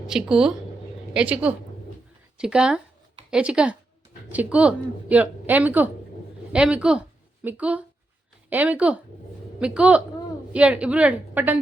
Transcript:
ಚಿಕ್ಕು, ಏ ಚಿಕ್ಕು, ಚಿಕ್ಕ, ಏ ಚಿಕ್ಕ, ಚಿಕ್ಕು, ಏ ಮಿಕ್ಕು, ಏ ಮಿಕ್ಕು, ಮಿಕ್ಕು, ಏ ಮಿಕ್ಕು, ಮಿಕ್ಕು, ಹೇಳು, ಇಬ್ರು ಹೇಳು ಪಟ್ಟನ್.